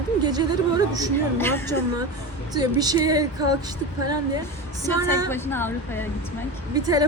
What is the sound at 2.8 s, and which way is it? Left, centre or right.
Speech, centre.